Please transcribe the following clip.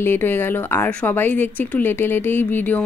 Late হয়ে গেল। আর সবাই দেখছি একটু লেটে লেটেই ভিডিও।